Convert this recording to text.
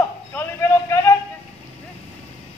Kali belok kanan.